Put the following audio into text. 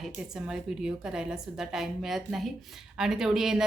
त्याच्यामुळे व्हिडिओ करायलासुद्धा टाईम मिळत नाही आणि तेवढी एनर्जी.